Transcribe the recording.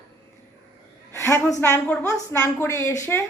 এখন স্নান করব, স্নান করে এসে।